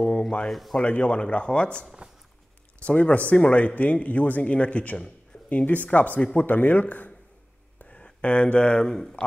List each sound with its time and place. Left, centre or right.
0.0 s a sound: left
0.5 s speech: centre
0.8 s a man's voice: left
5.3 s a sound: left
5.9 s speech: left
7.9 s speech: left